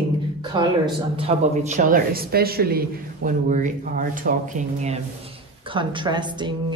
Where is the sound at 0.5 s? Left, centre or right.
Centre.